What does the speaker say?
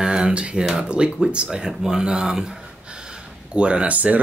And here are the liquids. I had one Guarana